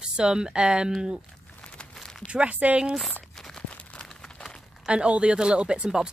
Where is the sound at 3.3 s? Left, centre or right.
Centre.